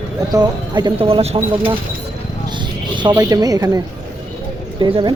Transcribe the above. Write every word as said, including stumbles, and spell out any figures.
এত আইটেম তো বলা সম্ভব না, সব আইটেমই এখানে পেয়ে যাবেন।